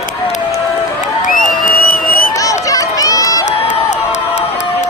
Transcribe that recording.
Go, Jasmine!